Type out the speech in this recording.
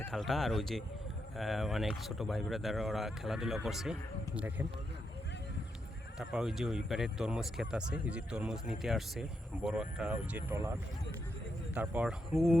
খালটা। আর ওই যে অনেক ছোট ভাই ব্রাদার ওরা খেলাধুলা করছে দেখেন। তারপর ওই যে ওই পারে তরমুজ ক্ষেত আছে, ওই যে তরমুজ নিতে আসছে বড় একটা ওই যে ট্রলার। তারপর।